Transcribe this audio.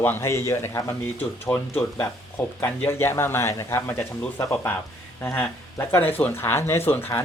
วังให้เยอะๆนะครับ มันมีจุดชนจุดแบบขบกันเยอะแยะมากมายนะครับ มันจะชำรุดซะเปล่าๆนะฮะ แล้วก็ในส่วนขา